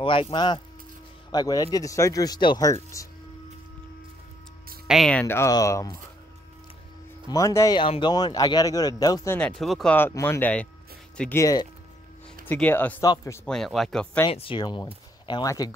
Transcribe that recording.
Like when I did the surgery still hurts. And Monday I gotta go to Dothan at 2 o'clock Monday to get a softer splint, like a fancier one, and like a